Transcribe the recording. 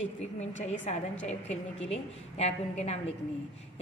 Equipment चाहिए, साधन चाहिए खेलने के लिए, यहाँ पे उनके नाम लिखने हैं।